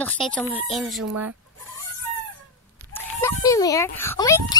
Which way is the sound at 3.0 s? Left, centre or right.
Centre.